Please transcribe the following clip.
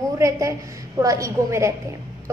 रहता है, थोड़ा ईगो में रहते हैं।